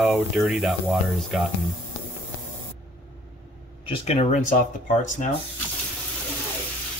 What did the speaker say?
How dirty that water has gotten. Just gonna rinse off the parts now.